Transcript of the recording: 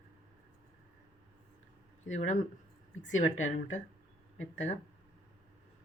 ఇది కూడా మిక్సీ పట్టాను అనమాట మెత్తగా.